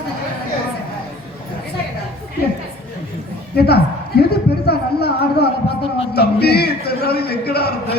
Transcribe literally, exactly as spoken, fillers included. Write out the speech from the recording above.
ஏத்தா, எது பெருசா நல்லா ஆடுதோ அதை பார்த்தா. தம்பி, இத்தனை நாள் எங்கடா இருந்த?